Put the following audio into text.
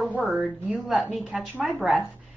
Word, you let me catch my breath.